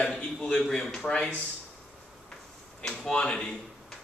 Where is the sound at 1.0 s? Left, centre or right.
Left.